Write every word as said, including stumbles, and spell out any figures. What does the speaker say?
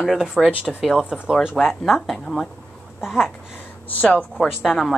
Under the fridge to feel if the floor is wet. Nothing. I'm like, what the heck? So, of course, then I'm like,